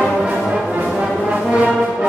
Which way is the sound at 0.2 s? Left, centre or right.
Centre.